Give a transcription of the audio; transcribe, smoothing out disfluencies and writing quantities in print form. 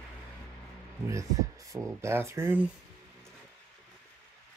with full bathroom.